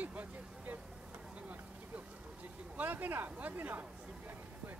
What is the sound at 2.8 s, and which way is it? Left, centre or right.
Speech, right.